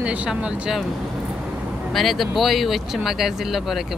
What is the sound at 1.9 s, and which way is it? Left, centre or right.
Speech, centre.